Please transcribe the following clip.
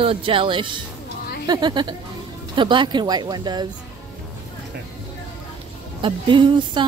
Little gelish. The black and white one does. A boo.